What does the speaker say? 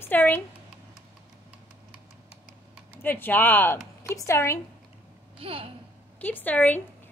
Stirring. Good job. Keep stirring. Keep stirring.